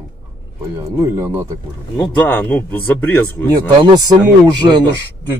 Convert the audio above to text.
Ну или она так может. Ну да, ну забрезгует. Нет, оно само уже, оно ж.